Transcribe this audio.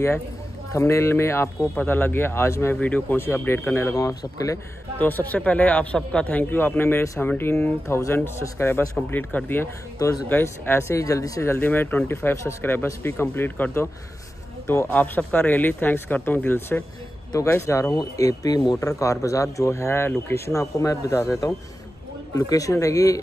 है। थंबनेल में आपको पता लग गया आज मैं वीडियो कौन सी अपडेट करने लगा हूँ आप सबके लिए। तो सबसे पहले आप सबका thank you, आपने मेरे 17,000 सब्सक्राइबर्स कंप्लीट कर दिए। तो गाइस ऐसे ही जल्दी से जल्दी मेरे 25 सब्सक्राइबर्स भी कंप्लीट कर दो। तो आप सबका रियली thanks करता हूँ दिल से। तो गाइस जा रहा हूँ AP motor car बाज़ार, जो है लोकेशन आपको मैं बता देता हूँ। लोकेशन रहेगी।